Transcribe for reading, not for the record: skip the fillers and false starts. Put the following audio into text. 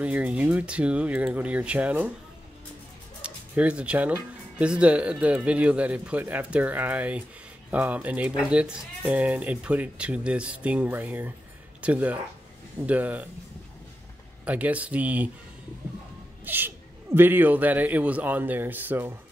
Your YouTube, you're gonna go to your channel. Here's the channel. This is the video that it put after I enabled it, and it put it to this thing right here, to the I guess the video that it was on there. So.